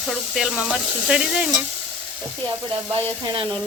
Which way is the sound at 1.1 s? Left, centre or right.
Centre.